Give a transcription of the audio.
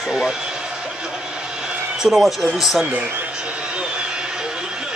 I watch. That's what I watch every Sunday.